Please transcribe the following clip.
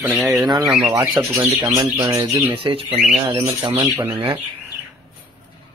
பண்ணுங்கள். எதனாலும் நம்ம வாட்ஸ்அப்புக்கு வந்து கமெண்ட் இது மெசேஜ் பண்ணுங்கள். அதே மாதிரி கமெண்ட் பண்ணுங்கள்.